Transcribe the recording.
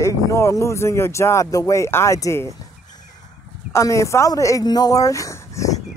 Ignore losing your job the way I did. I mean, if I would have ignored